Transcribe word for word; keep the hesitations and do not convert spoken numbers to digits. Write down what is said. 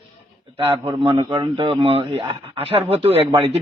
তারপর মনে করেন তো ম- এই আ- আসার পথেও এক বাড়িতে।